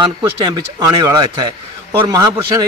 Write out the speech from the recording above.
कुछ टाइम बिच आने वाला इत्थै। और महापुरुषें ने।